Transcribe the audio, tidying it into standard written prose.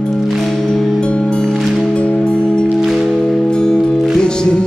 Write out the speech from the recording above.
This is.